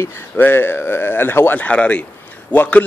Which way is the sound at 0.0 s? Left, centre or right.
Left.